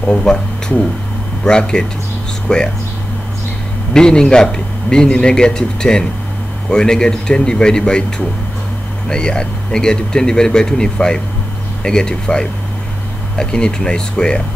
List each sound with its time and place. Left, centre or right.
0.0 s a man's voice: centre
3.9 s a man's voice: centre
9.1 s a man's voice: centre